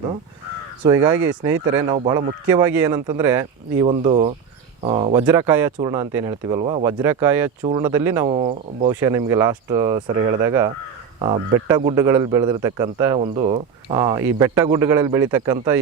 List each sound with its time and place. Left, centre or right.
0.9 s speech: centre
10.1 s speech: right
11.2 s speech: centre